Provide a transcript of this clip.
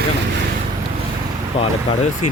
Palakkad.